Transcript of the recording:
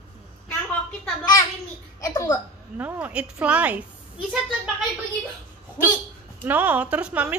Yang kok kita bawa ini. Eh, tunggu. No, it flies. Bisa tuh pakai begini. No, terus Mami.